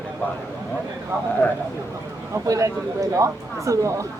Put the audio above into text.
ပါတယ်ပေါ့နော်အဲ့ဒါ ဟောပွေးလည်းတူတူပဲနော်ဆိုတော့။